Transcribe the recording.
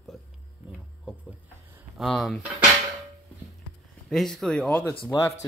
But, you know, hopefully. Basically, all that's left